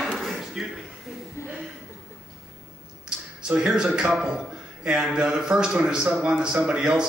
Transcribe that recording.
Excuse me. So here's a couple, and the first one is one that somebody else